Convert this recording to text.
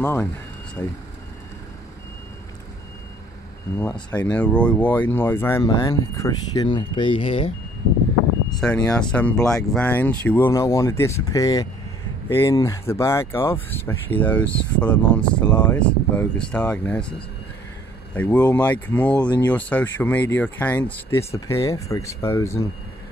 Mine. So, and let's say no Roy White and White Van Man, Christian B here. Certainly are some black vans you will not want to disappear in the back of, especially those full of monster lies and bogus diagnosis. They will make more than your social media accounts disappear for exposing.